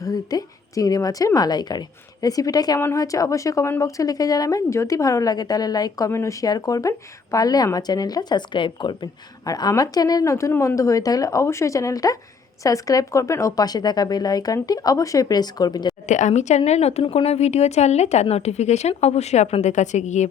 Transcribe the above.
পদ্ধতিতে চিংড়ি মাছের মালাইকারি। রেসিপিটা কেমন হয়েছে অবশ্যই কমেন্ট বক্সে লিখে জানাবেন। যদি ভালো লাগে তাহলে লাইক, কমেন্ট ও শেয়ার করবেন। পারলে আমার চ্যানেলটা সাবস্ক্রাইব করবেন। আর আমার চ্যানেল নতুন বন্ধু হয়ে থাকলে অবশ্যই চ্যানেলটা সাবস্ক্রাইব করবেন ও পাশে থাকা বেল আইকনটি অবশ্যই প্রেস করবেন, যাতে আমি চ্যানেলে নতুন কোনো ভিডিও ছাড়লে তার নোটিফিকেশান অবশ্যই আপনাদের কাছে গিয়ে।